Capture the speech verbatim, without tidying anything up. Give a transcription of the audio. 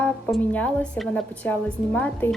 Помінялося, вона почала знімати.